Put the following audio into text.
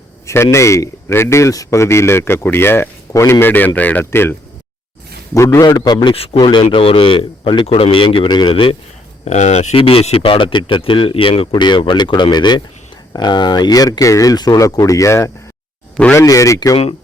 Chennai red hills பகுதியில் இருக்கக்கூடிய கோணிமேடு என்ற இடத்தில் குட்வேர்டு பப்ளிக் ஸ்கூல் என்ற ஒரு பள்ளிக்கூடம் இயங்கி வருகிறது. சிபிஎஸ்இ பாடத்திட்டத்தில் இயங்கக்கூடிய பள்ளிக்கூடம் இது. இயற்கை எழில் சூழக்கூடிய புழல் ஏரிக்கும்.